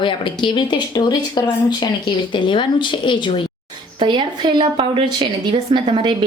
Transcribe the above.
હવે આપણે કેવી રીતે સ્ટોરેજ કરવાનું છે અને કેવી રીતે લેવાનું છે એ જોઈએ. તૈયાર થયેલા પાવડર છે ને દિવસમાં તમારે બે